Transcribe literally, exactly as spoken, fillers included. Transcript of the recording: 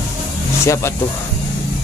Siap atuh.